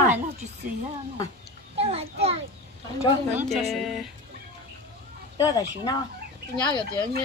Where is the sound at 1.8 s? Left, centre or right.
Right.